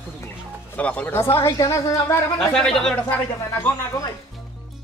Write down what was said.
বেটা, বাকর বেটা। না, চা খাইতা না, আমরা আর না, চা খাইতাম না, বেটা, চা খাইতাম না, না গো, না গো, ভাই।